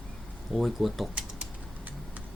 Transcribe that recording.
โอ้ยกลัวตก